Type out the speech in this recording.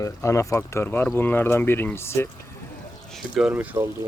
ana faktör var. Bunlardan birincisi şu görmüş olduğunuz.